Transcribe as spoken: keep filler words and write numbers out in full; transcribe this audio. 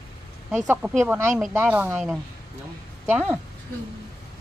ហើយសុខភាពអូនឯងមិនដែររាល់ថ្ងៃហ្នឹង? ខ្ញុំ ចា។